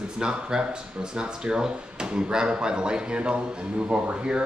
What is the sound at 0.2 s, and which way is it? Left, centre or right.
Speech, right.